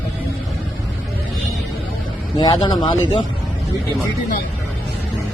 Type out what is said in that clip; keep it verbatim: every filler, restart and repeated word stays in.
ಯಾವ್ದಣ್ಣ mall ಇದು?